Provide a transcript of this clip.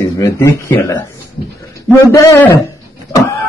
Is ridiculous. You're there!